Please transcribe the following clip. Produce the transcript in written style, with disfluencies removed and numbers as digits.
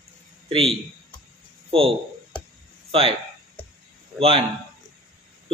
3 4 5 1.